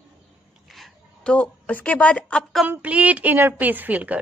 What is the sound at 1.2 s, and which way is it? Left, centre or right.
A woman's voice, centre.